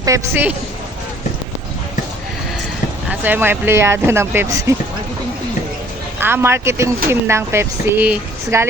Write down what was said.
Pepsi. Asa yung mga empleyado ng Pepsi? Marketing team. Ah, marketing team ng Pepsi. Galing